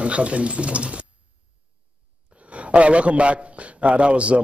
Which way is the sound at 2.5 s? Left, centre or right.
Right.